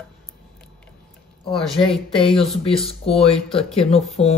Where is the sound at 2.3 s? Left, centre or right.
Centre.